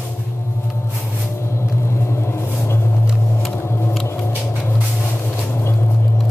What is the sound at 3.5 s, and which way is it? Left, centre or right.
Mechanisms, left.